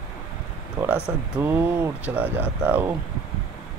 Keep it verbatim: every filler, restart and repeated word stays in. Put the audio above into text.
थोड़ा सा दूर चला जाता हूँ।